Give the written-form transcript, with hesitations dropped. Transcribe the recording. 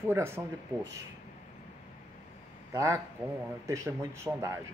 Perfuração de poço, tá? Com testemunho de sondagem.